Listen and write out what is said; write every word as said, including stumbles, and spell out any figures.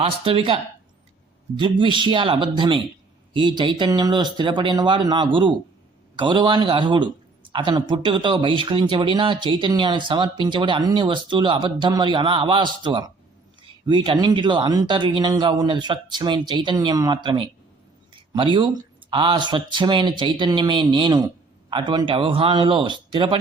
వాస్తవిక దృగ్విషయాల అబద్ధమే. ఈ చైతన్యంలో స్థిరపడిన వాడు నా గురువు, గౌరవానికి అర్హుడు. అతను పుట్టుకతో బహిష్కరించబడిన చైతన్యానికి సమర్పించబడి అన్ని వస్తువులు అబద్ధం మరియు అనా అవాస్తవం. వీటన్నింటిలో అంతర్లీనంగా ఉన్నది స్వచ్ఛమైన చైతన్యం మాత్రమే. మరియు ఆ స్వచ్ఛమైన చైతన్యమే నేను. అటువంటి అవగాహనలో స్థిరపడి.